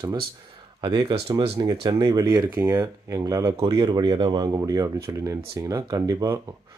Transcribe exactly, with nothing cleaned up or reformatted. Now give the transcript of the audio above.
Customers. அதே customers நீங்கள் சென்னை வெளியே இருக்கீங்க, எங்களால் கொரியர் வழியாக தான் வாங்க முடியும் அப்படின்னு சொல்லி நினச்சிங்கன்னா கண்டிப்பாக.